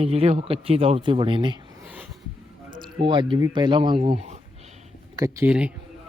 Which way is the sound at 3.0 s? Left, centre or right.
Centre.